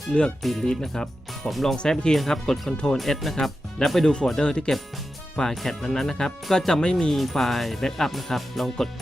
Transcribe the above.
เลือก delete นะครับ ผมลองเซฟอีกทีนะครับ กด Ctrl S นะครับ แล้วไปดูโฟลเดอร์ที่เก็บไฟล์ CAD นั้นๆนะครับ ก็จะไม่มีไฟล์ backup นะครับ ลองกด